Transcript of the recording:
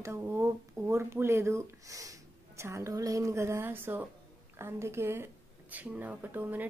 ఓర్పు లేదు, చాలా రోజులు అయింది కదా. సో అందుకే చిన్న ఒక 2 minutes.